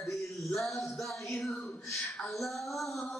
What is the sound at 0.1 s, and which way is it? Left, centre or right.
Music, centre.